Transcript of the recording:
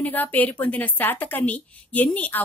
పేరు పొందిన శాతకర్ణి ఎన్ని